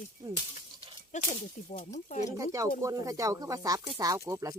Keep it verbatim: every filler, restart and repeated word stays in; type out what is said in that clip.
อืม ก็ฉันกูสิบอกมึงไป เห็นเข้าเจ้ากลเข้าเจ้าคือภาษาคือสาวกบล่ะ